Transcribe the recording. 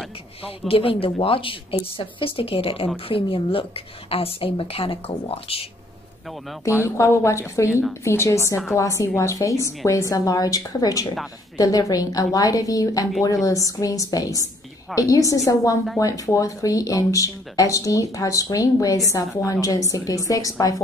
Giving the watch a sophisticated and premium look as a mechanical watch. The Huawei Watch 3 features a glossy watch face with a large curvature, delivering a wider view and borderless screen space. It uses a 1.43-inch HD touchscreen with a 466 by